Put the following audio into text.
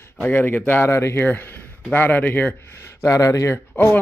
I got to get that out of here, that out of here, that out of here. Oh,